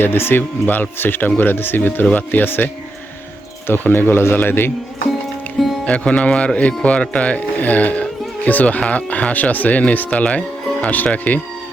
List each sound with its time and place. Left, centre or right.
0.0 s speech: left
3.7 s speech: left
5.8 s speech: centre